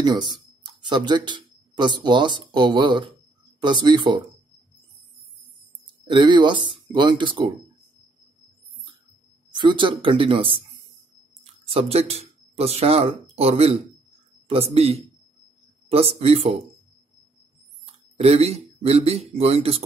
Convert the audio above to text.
Continuous. Subject plus was or were plus V4. Ravi was going to school. Future continuous. Subject plus shall or will plus be plus V4. Ravi will be going to school.